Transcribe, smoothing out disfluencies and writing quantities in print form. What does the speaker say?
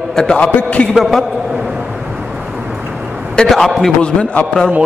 একটা আপেক্ষিক ব্যাপার, এটা আপনি বুঝবেন, আপনার।